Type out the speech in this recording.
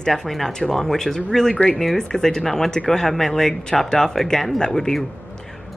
Definitely not too long, which is really great news because I did not want to go have my leg chopped off again. That would be